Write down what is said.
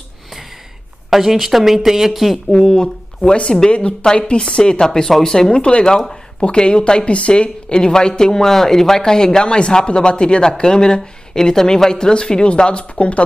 A gente também tem aqui o USB do Type-C, tá, pessoal? Isso é muito legal, porque aí o Type-C ele vai carregar mais rápido a bateria da câmera, ele também vai transferir os dados para o computador.